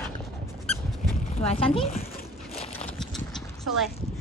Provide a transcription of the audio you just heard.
You want something? Soleil.